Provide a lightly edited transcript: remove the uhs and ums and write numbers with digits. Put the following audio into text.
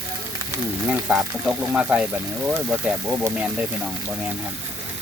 แมงสาบก็ตกลงมาใส่บัดนี้โอ้ยบ่แซ่บโอ้บ่แม่นเด้อพี่น้องบ่แม่นครับ